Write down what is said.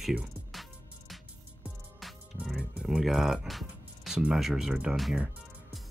All right, then we got some measures are done here.